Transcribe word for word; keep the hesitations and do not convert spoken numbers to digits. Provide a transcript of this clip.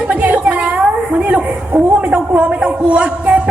มานี่ลูกมานี่มานี่ลูกโอ้ไม่ต้องกลัวไม่ต้องกลัว ยาย